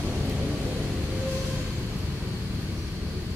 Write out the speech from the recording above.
(no speech)